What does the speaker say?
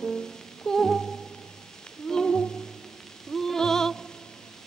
Ku, lu, la.